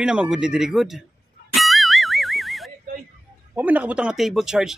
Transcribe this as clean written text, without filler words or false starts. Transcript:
Naman good ni diri good. Wa may nakabutang nga table charge.